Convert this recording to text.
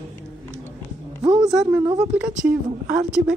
Vou usar meu novo aplicativo, Arte.